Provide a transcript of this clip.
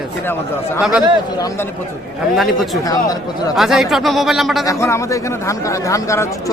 কেনার মধ্যে আছে। আমদানি প্রচুর, আমদানি প্রচুর। আমদানি প্রচুর। হ্যাঁ, আমদানি প্রচুর আছে। আচ্ছা, একটু আপনার মোবাইল নাম্বারটা দেন। এখন আমাদের এখানে ধান গাড়া।